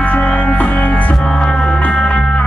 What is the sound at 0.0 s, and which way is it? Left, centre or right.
Music, left.